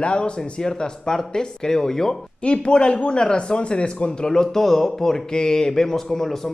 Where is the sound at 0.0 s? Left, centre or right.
Left; by 2.1 s centre.